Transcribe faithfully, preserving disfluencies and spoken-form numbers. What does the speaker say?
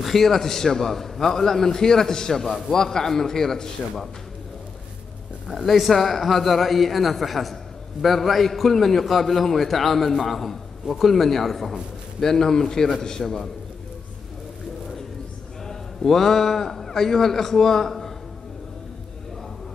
خيرة الشباب، هؤلاء من خيرة الشباب، واقعا من خيرة الشباب. ليس هذا رأيي أنا فحسب، بل رأي كل من يقابلهم ويتعامل معهم وكل من يعرفهم بأنهم من خيرة الشباب. وأيها الأخوة.